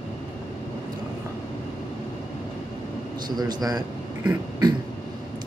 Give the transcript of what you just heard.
So there's that.